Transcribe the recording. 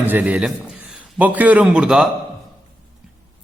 İnceleyelim. Bakıyorum burada.